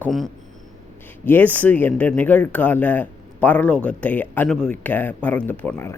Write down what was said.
இயேசு என்ற நிகழ்கால பரலோகத்தை அனுபவிக்க மறந்து போனார்கள்.